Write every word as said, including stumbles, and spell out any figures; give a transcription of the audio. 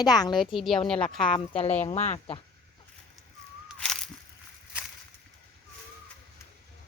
ด่างเลยทีเดียวเนี่ยราคามันจะแรงมากจ้ะ